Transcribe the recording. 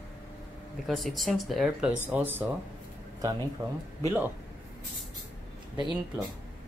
Because it seems the airflow is also coming from below the inflow.